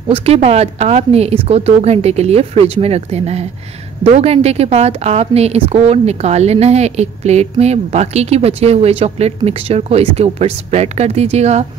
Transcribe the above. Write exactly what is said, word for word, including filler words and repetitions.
उसके बाद आपने इसको दो घंटे के लिए फ्रिज में रख देना है। दो घंटे के बाद आपने इसको निकाल लेना है एक प्लेट में। बाकी की बचे हुए चॉकलेट मिक्सचर को इसके ऊपर स्प्रेड कर दीजिएगा।